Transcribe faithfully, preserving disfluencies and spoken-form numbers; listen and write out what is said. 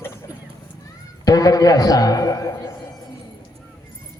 तो म्हणजे असा.